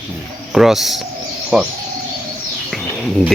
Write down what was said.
Cross. Cross.